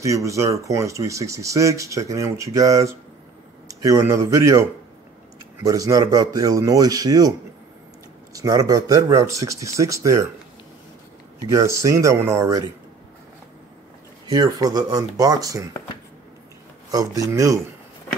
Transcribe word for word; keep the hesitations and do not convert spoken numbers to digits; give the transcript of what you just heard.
Steel Reserve Coins three sixty-six, checking in with you guys here with another video. But it's not about the Illinois Shield. It's not about that Route sixty-six there. You guys seen that one already. Here for the unboxing of the new